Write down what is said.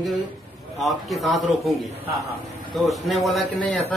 आपकी सांस रोकूंगी। हाँ। तो उसने बोला कि नहीं, ऐसा।